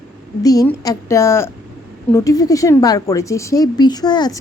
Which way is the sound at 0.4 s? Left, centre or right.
Centre.